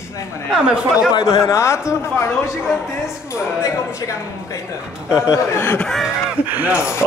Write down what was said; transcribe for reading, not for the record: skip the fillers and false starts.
Ah, mas o pai do Renato. Farol gigantesco, mano. Não tem como chegar no Caetano. Não.